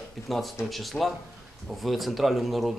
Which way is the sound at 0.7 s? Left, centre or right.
Centre.